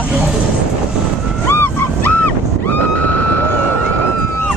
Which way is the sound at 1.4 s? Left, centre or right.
Left.